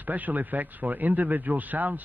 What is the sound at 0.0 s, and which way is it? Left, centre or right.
Speech, right.